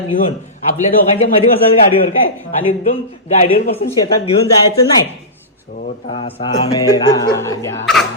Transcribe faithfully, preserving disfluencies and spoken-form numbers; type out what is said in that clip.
घेऊन आपल्या दोघांच्या मध्ये बसायचं गाडीवर काय, आणि एकदम गाडीवर बसून शेतात घेऊन जायचं नाही. छोटासा मेरा.